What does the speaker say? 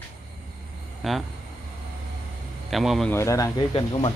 Đó. Cảm ơn mọi người đã đăng ký kênh của mình.